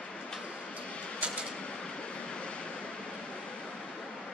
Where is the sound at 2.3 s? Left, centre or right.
Left.